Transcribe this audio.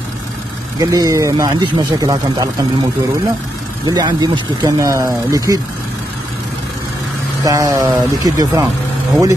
قال لي ما عنديش مشاكل هكا متعلقين بالموتور ولا، قال لي عندي مشكل كان liquide تاع liquide de frein هو اللي.